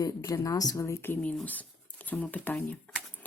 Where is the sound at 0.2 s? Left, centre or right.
Left.